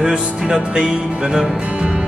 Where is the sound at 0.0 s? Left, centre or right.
Right.